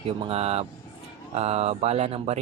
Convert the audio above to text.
Yung mga bala ng baril.